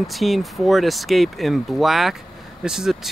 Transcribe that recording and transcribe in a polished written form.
Ford Escape in black. This is a